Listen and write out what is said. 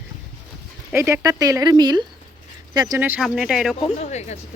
এইটা একটা তেলের মিল, যার জন্য সামনেটা এরকম।